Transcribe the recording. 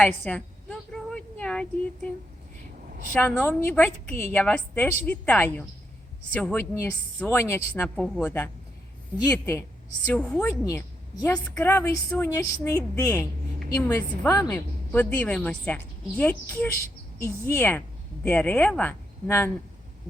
Доброго дня, діти! Шановні батьки, я вас теж вітаю. Сьогодні сонячна погода. Діти, сьогодні яскравий сонячний день, і ми з вами подивимося, які ж є дерева на